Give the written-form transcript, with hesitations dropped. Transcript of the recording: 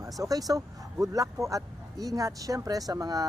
Okay, so good luck po at ingat syempre sa mga